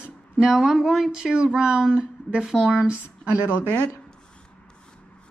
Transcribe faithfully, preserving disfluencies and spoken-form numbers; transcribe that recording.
Now I'm going to round the forms a little bit.